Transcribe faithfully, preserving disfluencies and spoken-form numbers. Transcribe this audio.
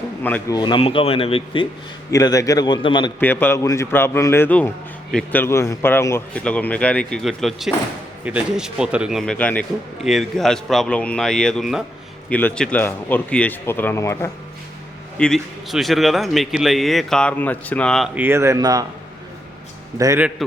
మనకు నమ్మకమైన వ్యక్తి. వీళ్ళ దగ్గర కొంత మనకు పేపర్ల గురించి ప్రాబ్లం లేదు. వ్యక్తుల పరంగా ఇట్లా ఒక మెకానిక్ ఇట్లా వచ్చి ఇట్లా చేసిపోతారు. ఇంకా మెకానిక్ ఏది గ్యాస్ ప్రాబ్లం ఉన్నా ఏది ఉన్నా వీళ్ళు వచ్చి ఇట్లా వర్క్ చేసిపోతారు అన్నమాట. ఇది చూసారు కదా, మీకు ఇలా ఏ కార్ నచ్చినా ఏదైనా డైరెక్ట్.